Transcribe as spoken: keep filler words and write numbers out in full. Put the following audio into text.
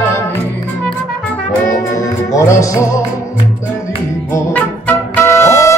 A mí, con el corazón te digo.